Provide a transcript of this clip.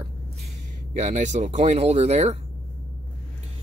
You got a nice little coin holder there.